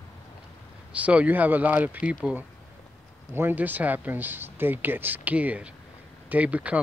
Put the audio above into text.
So you have a lot of people, when this happens, they get scared. They become